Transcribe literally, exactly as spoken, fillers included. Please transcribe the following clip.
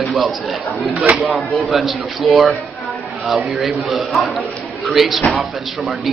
Well today. We played well on both ends of the floor. Uh, we were able to uh, create some offense from our defense.